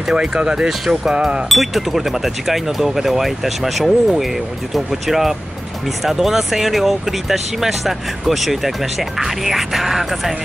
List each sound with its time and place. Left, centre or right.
0.1 s speech: centre